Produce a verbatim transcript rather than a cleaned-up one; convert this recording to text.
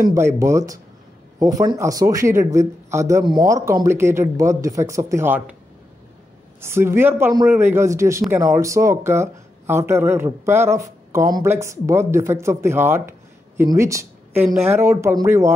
By birth, often associated with other more complicated birth defects of the heart. Severe pulmonary regurgitation can also occur after a repair of complex birth defects of the heart in which a narrowed pulmonary valve.